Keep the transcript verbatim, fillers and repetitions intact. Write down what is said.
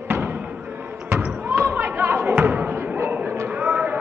Oh my gosh.